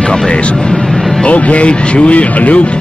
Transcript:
Base. Okay, Chewie og Luke.